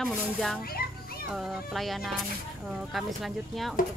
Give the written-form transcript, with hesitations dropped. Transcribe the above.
Menunjang pelayanan kami selanjutnya untuk.